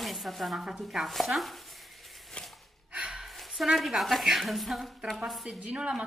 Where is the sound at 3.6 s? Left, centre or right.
Centre.